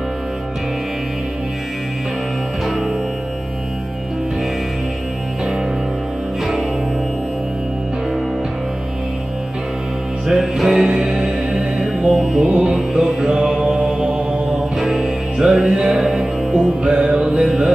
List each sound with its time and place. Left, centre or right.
2.6 s music: centre
10.2 s music: centre
13.8 s mantra: centre
14.8 s music: centre
15.3 s music: centre
16.8 s music: right